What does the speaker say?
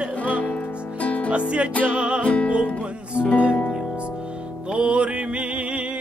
Hacia allá como en sueños dormí.